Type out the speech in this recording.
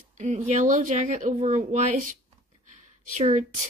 and yellow jacket over a white shirt.